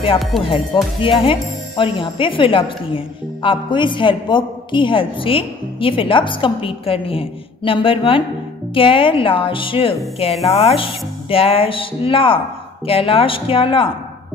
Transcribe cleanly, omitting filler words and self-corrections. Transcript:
पे आपको help box दिया है और यहाँ पे फिलअप्स दिए हैं। आपको इस हेल्प बॉक्स की हेल्प से ये fill-ups complete करने हैं। Number 1, Kailash, Kailash dash ला, कैलाश क्या ला।